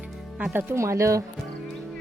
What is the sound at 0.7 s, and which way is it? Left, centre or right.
Speech, right.